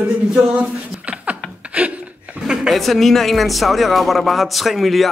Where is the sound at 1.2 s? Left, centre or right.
Right.